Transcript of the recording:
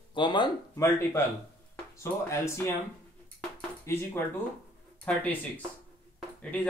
Common multiple. So LCM is equal to 36. It is.